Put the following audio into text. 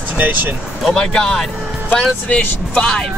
Destination. Oh my God. Final Destination 5.